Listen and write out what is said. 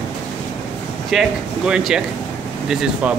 Check, go and check. This is for.